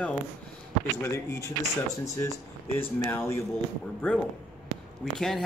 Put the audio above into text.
Know is whether each of the substances is malleable or brittle. We can't